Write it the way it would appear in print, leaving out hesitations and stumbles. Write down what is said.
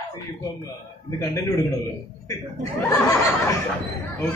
ഇപ്പം ഇന്ന് കണ്ടന്റ് കൊടുക്കണമല്ലോ.